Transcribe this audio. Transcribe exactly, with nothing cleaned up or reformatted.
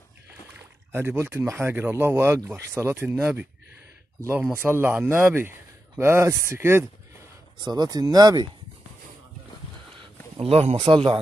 ادي بولت المحاجر. الله أكبر، صلاة النبي، اللهم صل على النبي. بس كده، صلاة النبي، اللهم صل على.